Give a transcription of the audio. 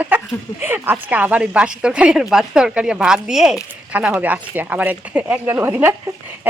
আজকে আবার ওই বাসি তরকারি আর বাসি তরকারি আর ভাত দিয়ে খানা হবে আজকে আবার 1 জানুয়ারি না।